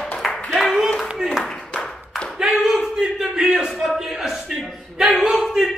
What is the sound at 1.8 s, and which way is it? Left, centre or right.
Clapping, centre.